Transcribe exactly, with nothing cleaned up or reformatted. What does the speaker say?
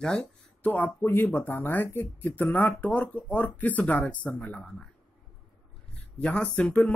जाए तो आपको ये बताना है कि कितना टॉर्क और किस डायरेक्शन में लगाना है। यहाँ सिंपल।